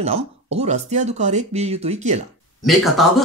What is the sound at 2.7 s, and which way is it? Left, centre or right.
Speech, centre.